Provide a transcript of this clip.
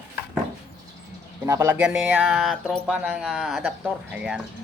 Pinapalagyan ni tropa ng adapter. Ayan.